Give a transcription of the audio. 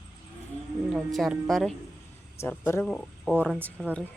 Gerbera orange colour.